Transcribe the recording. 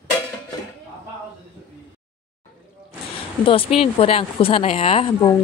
10 minute pore ang khusa nai ha, bung.